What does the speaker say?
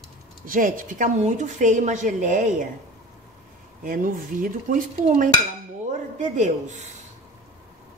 Gente, fica muito feio uma geleia no vidro com espuma, hein? Pelo amor de Deus.